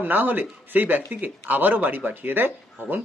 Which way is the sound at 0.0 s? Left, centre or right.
Right.